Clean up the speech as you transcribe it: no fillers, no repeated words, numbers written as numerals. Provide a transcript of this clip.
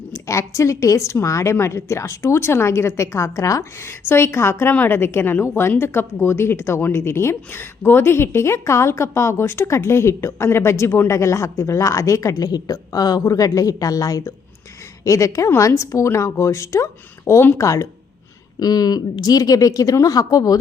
Actually taste ಮಾಡೇ ಮಾಡಿರ್ತೀರ, ಅಷ್ಟೂ ಚೆನ್ನಾಗಿರುತ್ತೆ ಖಾಕ್ರಾ. ಸೊ ಈ ಖಾಕ್ರಾ ಮಾಡೋದಕ್ಕೆ ನಾನು 1 ಕಪ್ ಗೋಧಿ ಹಿಟ್ಟು ತೊಗೊಂಡಿದ್ದೀನಿ. ಗೋಧಿ ಹಿಟ್ಟಿಗೆ 1/4 ಕಪ್ ಆಗೋಷ್ಟು ಕಡಲೆ ಹಿಟ್ಟು, ಅಂದರೆ ಬಜ್ಜಿ ಬೋಂಡಾಗೆಲ್ಲ ಹಾಕ್ತೀವಲ್ಲ ಅದೇ ಕಡಲೆ ಹಿಟ್ಟು, ಹುರ್ಗಡ್ಲೆ ಹಿಟ್ಟಲ್ಲ ಇದು. ಇದಕ್ಕೆ 1 ಸ್ಪೂನ್ ಆಗೋಷ್ಟು ಓಂ ಕಾಳು, ಜೀರಿಗೆ ಬೇಕಿದ್ರೂ ಹಾಕ್ಕೋಬೋದು.